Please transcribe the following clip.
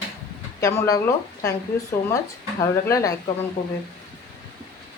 কেমন লাগলো? Thank you so much. ভালো লাগলে লাইক কমেন্ট করবে।